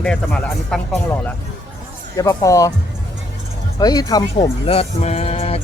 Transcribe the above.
แม่จะมาแล้ว อันนี้ตั้งกล้องรอแล้ว เดี๋ยวปอ เฮ้ยทำผมเลิศมาก